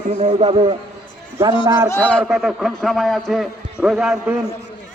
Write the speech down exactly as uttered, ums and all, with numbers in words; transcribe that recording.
নিয়ে যাবে। জানি না আর খেলার কতক্ষণ সময় আছে। রোজার দিন।